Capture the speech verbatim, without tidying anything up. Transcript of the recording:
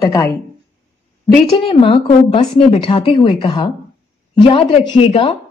तक आई। बेटे ने मां को बस में बिठाते हुए कहा, याद रखिएगा।